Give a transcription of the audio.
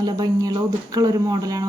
നല്ല ഭംഗിയുള്ള ഒതുക്കുള്ള ഒരു മോഡലാണ്.